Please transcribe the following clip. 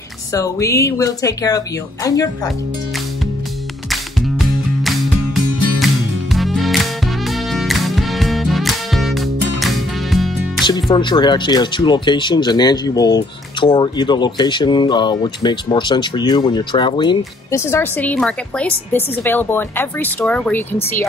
So we will take care of you and your project. City Furniture actually has two locations, and Angie will tour either location, which makes more sense for you when you're traveling. This is our city marketplace. This is available in every store where you can see